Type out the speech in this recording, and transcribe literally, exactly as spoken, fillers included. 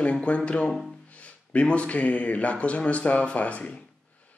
El encuentro vimos que la cosa no estaba fácil.